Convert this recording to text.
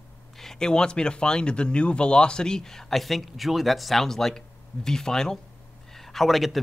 It wants me to find the new velocity. I think, Julie, that sounds like V final. How would I get the